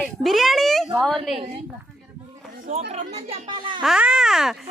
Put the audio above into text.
బిర్యానీ బాగుంది.